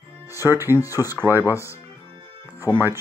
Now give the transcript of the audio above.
13 subscribers for my